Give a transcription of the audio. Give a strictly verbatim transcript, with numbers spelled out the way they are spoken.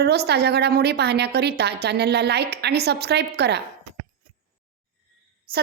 दररोज ताज्या घडामोडी पाहण्याकरिता चॅनलला लाईक आणि सबस्क्राईब करा.